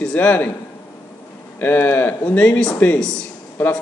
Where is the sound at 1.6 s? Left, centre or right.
Left; by 3.3 s centre.